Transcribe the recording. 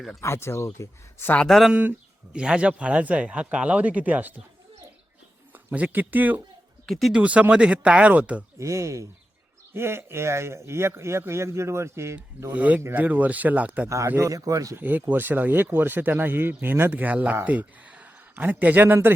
अच्छा, ओके. साधारण ह्या ज्या फळाचा आहे हा कालावधी किती असतो? म्हणजे किती किती दिवसामध्ये हे तयार होतं? हे एक एक एक दीड वर्ष, 2 वर्ष. एक दीड वर्ष लागतात. म्हणजे एक वर्ष. एक वर्ष त्यांना ही मेहनत घ्यायला लागते आणि त्याच्यानंतर.